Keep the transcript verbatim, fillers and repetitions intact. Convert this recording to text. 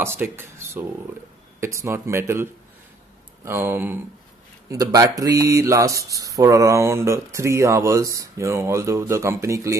Plastic, so it's not metal. Um, the battery lasts for around three hours, you know, although the company claims.